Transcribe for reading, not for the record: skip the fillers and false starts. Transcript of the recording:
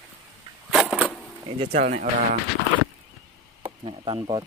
Ini jajal nek ora, nek tanpa.